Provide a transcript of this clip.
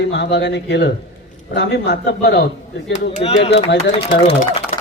महाभागाने केलं, पण आम्ही मातब्बर आहोत, क्रिकेटच्या मैदानी खेळाडू आहोत.